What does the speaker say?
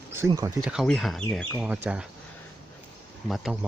ซึ่งก่อนที่จะเข้าวิหารเนี่ยก็จะ มาต้องมา